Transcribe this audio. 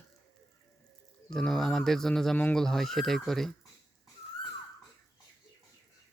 যেন আমাদের জন্য যা মঙ্গল হয় সেটাই করে।